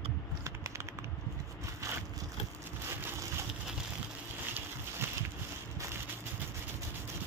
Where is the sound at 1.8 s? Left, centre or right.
Right.